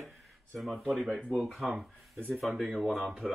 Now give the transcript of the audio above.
So my body weight will come as if I'm doing a one arm pull-up.